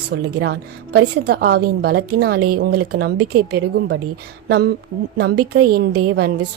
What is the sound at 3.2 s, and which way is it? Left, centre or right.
Speech, right.